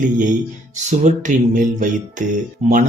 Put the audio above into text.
சுவற்றின் மேல் வைத்து மன.